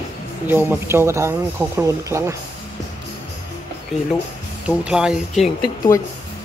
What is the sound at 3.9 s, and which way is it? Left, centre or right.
Speech, centre.